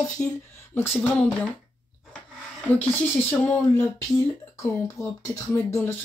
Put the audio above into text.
Fil, donc c'est vraiment bien. Donc ici c'est sûrement la pile qu'on pourra peut-être mettre dans la.